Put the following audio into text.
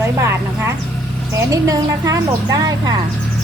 100 บาทนะคะแต่นิดนึงนะคะหลบได้ค่ะ